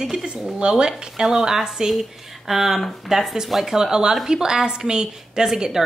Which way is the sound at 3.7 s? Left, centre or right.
Centre.